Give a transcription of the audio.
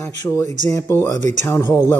Actual example of a town hall level.